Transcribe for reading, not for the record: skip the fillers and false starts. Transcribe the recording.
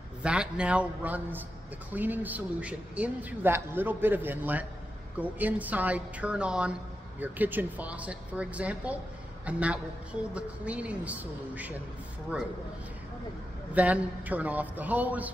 That now runs the cleaning solution into that little bit of inlet. Go inside, turn on your kitchen faucet, for example, and that will pull the cleaning solution through. Then turn off the hose.